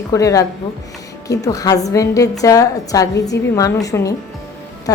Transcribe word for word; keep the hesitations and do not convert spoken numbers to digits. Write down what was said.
করে রাখবো, কিন্তু হাজব্যান্ডের যা চাকরিজীবী মানুষ উনি।